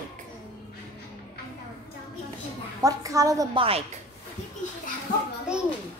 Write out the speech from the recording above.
What color the bike? Pink.